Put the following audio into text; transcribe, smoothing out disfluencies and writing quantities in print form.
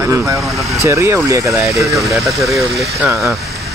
ചെറിയ ഉള്ളിയൊക്കെ ആഡ് ചെയ്തിട്ടുണ്ട് കേട്ടോ, ചെറിയ ഉള്ളി. ആ ആ.